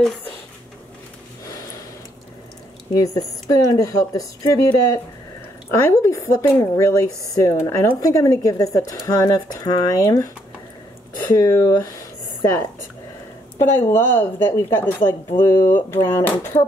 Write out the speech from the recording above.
Use the spoon to help distribute it. I will be flipping really soon. I don't think I'm going to give this a ton of time to set. But I love that we've got this like blue, brown, and purple.